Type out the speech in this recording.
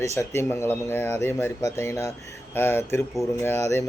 சத்தியமங்கலமுங்க, அதே மாதிரி பார்த்தீங்கன்னா திருப்பூருங்க, அதே.